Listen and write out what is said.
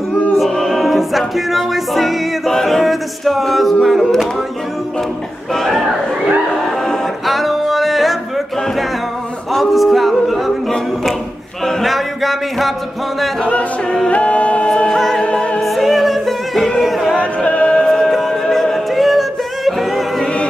'Cause I can always see the furthest stars when I'm on you. And I don't wanna ever come down off this cloud of loving you. Now you got me hopped upon that ocean love. So high above the ceiling, baby. So gonna be my dealer, baby.